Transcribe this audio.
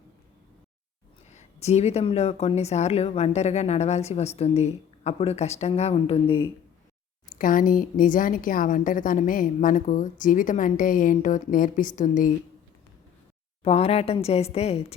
జీవితంలో కొన్నిసార్లు ఒంటరిగా నడవాల్సి వస్తుంది. అప్పుడు కష్టంగా ఉంటుంది. కానీ నిజానికి ఆ ఒంటరితనమే మనకు జీవితం అంటే ఏంటో నేర్పిస్తుంది. పోరాటం చేస్తే.